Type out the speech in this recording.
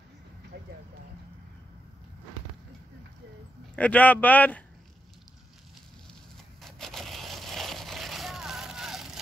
I doubt that. Good job, bud.